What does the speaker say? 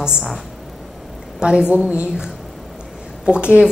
Passar para evoluir. Porque